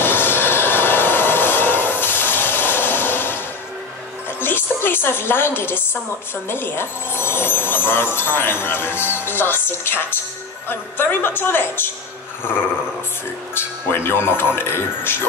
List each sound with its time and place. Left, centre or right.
0.0 s a sound: left
4.4 s music: left
6.5 s speech: left
13.6 s speech: left